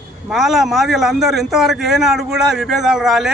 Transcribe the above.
మాల మాదిగలు అందరూ ఇంతవరకు ఏనాడు కూడా విభేదాలు రాలే.